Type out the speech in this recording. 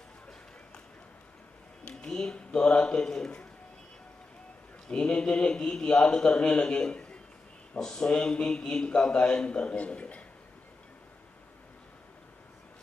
गीत दोहराते थे, धीरे धीरे गीत याद करने लगे और स्वयं भी गीत का गायन करने लगे।